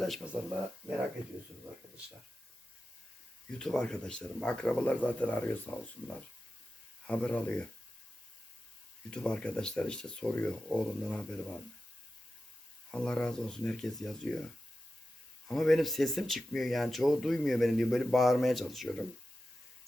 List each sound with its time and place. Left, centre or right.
0.3 s speech: right
3.6 s speech: centre
9.0 s speech: centre
12.9 s speech: centre